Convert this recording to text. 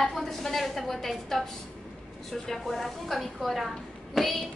Pontosabban előtte volt egy tapsos gyakorlatunk, amikor a lép,